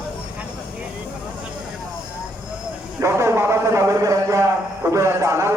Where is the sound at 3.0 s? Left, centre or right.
Right.